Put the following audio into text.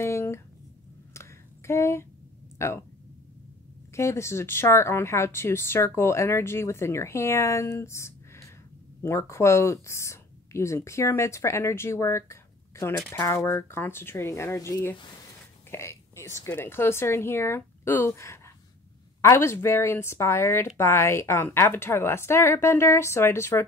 Okay. Oh. Okay, this is a chart on how to circle energy within your hands. More quotes. Using pyramids for energy work. Cone of power, concentrating energy. Okay, let's get in closer in here. Ooh, I was very inspired by Avatar: The Last Airbender, so I just wrote